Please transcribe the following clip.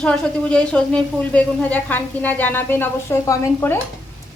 সরস্বতী পুজোয় সজনে ফুল বেগুন ভাজা খান কিনা জানাবেন অবশ্যই কমেন্ট করে।